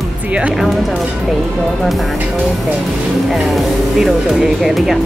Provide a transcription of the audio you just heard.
唔知啊。啱啱就俾嗰個蛋糕俾呢度做嘢嘅啲人。